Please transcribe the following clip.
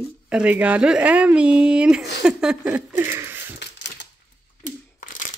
ال regalo الأمين.